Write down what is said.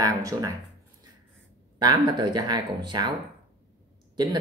Con số này. 8 ta trừ cho 2 còn 6. 9.